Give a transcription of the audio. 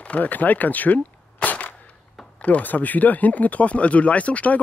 Ja, knallt ganz schön. Ja, das habe ich wieder hinten getroffen. Also Leistungssteigerung.